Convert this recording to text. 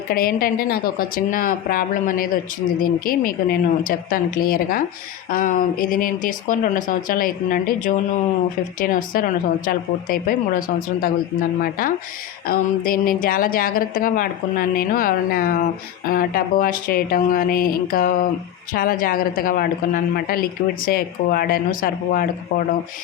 ఇక్కడ ఏంటంటే నాకు ఒక చిన్న ప్రాబ్లం అనేది వచ్చింది. దీనికి మీకు నేను చెప్తాను క్లియర్గా. ఇది నేను తీసుకొని 2 సంవత్సరాలు అవుతుందండి. జూను 15 వస్తే 2 సంవత్సరాలు పూర్తయిపోయి 3వ సంవత్సరం తగులుతుందనమాట. దీన్ని చాలా జాగ్రత్తగా వాడుకున్నాను నేను. టబ్ వాష్ చేయటం కానీ ఇంకా చాలా జాగ్రత్తగా వాడుకున్నాను అనమాట. లిక్విడ్సే ఎక్కువ వాడాను, సర్ఫ్ వాడకపోవడం.